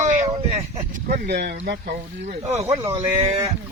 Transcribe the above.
แล้วเนี่ย คนแหล่มักเขาดีเว้ย เออคนหล่อเลย